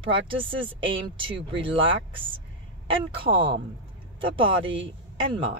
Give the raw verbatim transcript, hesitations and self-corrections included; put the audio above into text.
Practices aim to relax and calm the body and mind.